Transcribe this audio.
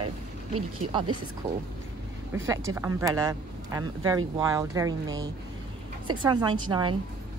Really cute. Oh, this is cool. Reflective umbrella. Very wild, very me. £6.99.